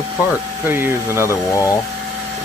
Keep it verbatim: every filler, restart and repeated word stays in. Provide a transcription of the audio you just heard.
Park. Could have used another wall.